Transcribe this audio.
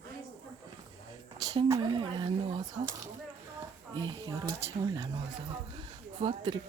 층을 나누어서, 예, 여러 층을 나누어서 후학들을.